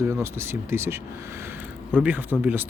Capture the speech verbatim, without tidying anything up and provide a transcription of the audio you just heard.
дев'яносто сім тисяч. Пробіг автомобіля.